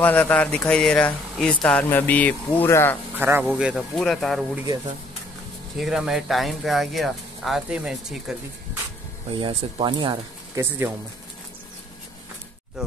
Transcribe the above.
वाला तार दिखाई दे रहा है, इस तार में अभी पूरा खराब हो गया था, पूरा तार उड़ गया था। ठीक रहा, मैं टाइम पे आ गया, आते मैं ठीक कर दी। भाई यहाँ से पानी आ रहा, कैसे जाऊँ मैं? तो।